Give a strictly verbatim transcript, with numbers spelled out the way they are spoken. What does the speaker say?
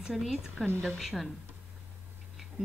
Answer is conduction.